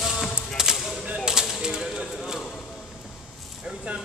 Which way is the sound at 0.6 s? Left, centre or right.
Centre.